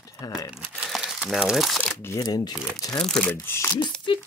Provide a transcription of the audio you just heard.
time. Now let's get into it. Time for the juicy,